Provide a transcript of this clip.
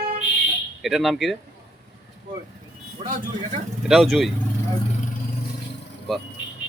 এটার নাম কি রে? এটাও জুই। বাহ।